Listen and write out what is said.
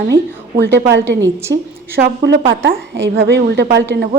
আমি উল্টে পাল্টে নিচ্ছি। সবগুলো পাতা এইভাবেই উল্টে পাল্টে নেব।